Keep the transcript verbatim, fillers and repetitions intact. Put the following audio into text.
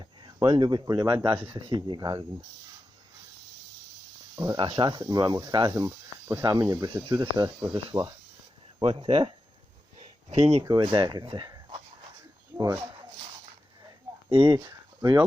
Он любит поливать даже соседний garden. Вот, а сейчас мы вам расскажем про самое небольшое чудо, что у нас произошло. Вот це фінікове деревце. Вот. І в ньому.